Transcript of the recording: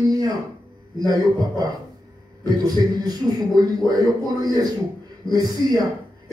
Kimia na yo Papa, mpe tosengi lisusu bolingo ya yo Nkolo Yesu Mesiya.